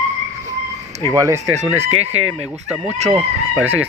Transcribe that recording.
Igual este es un esqueje, me gusta mucho. Parece que